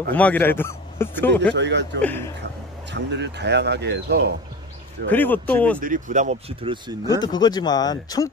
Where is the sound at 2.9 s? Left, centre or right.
Right.